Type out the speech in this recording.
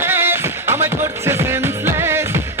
আমায় করছে সেন্সলেস।